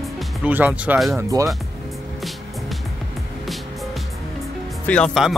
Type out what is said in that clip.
路上车还是很多的，非常繁忙。